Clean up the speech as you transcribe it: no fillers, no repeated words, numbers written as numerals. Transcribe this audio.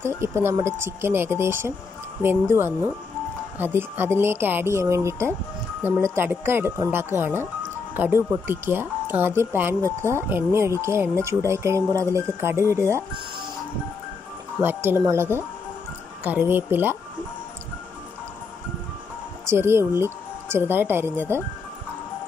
ഇപ്പോൾ നമ്മുടെ ചിക്കൻ ഏകദേശം വെന്ത് വന്നു. അതിലേക്ക് ആഡ് ചെയ്യാൻ വേണ്ടിയിട്ട് നമ്മൾ തടുക്ക ഉണ്ടാക്കുകയാണ്. കടുക് പൊട്ടിക്കുക. ആദ്യം പാൻ വെക്കുക, എണ്ണ ഒഴിക്കുക. എണ്ണ ചൂടായി കഴിയുമ്പോൾ അതിലേക്ക് കടുക് ഇടുക. വറ്റൽമുളക്, കറിവേപ്പില, ചെറിയ ഉള്ളി ചെറുതായിട്ട് അരിഞ്ഞത്.